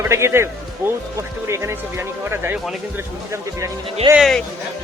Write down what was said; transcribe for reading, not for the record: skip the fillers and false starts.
ব্যাপারটা কি হয়েছে, বহুত কষ্ট করে এখানে এসে বিরিয়ানি খাওয়াটা। যাই হোক, অনেকদিন ধরে শুনছিলাম যে বিরিয়ানি। এই।